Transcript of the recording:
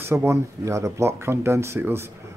One, you had a block condenser, it was